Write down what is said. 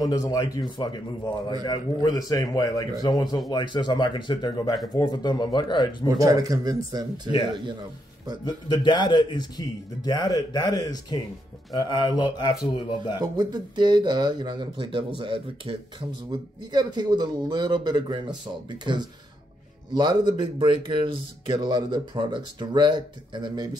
Doesn't like you, fuck it, move on. Like, we're the same way. Like, if someone likes this, I'm not going to sit there and go back and forth with them. I'm like, all right, just move on. Or try to convince them to, you know. But the data is key. The data is king. I absolutely love that. But with the data, you know, I'm going to play devil's advocate, comes with, you got to take it with a little bit of grain of salt, because a lot of the big breakers get a lot of their products direct, and then maybe